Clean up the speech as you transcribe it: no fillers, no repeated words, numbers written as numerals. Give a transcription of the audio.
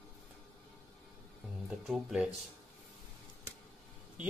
The two plates.